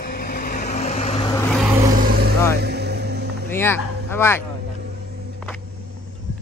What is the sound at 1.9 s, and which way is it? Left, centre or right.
Vehicle, right.